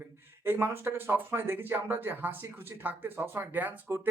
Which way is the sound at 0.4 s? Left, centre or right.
Right.